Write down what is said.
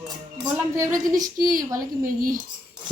বললাম ফেভারিট জিনিস কি, বলে কি ম্যাগি।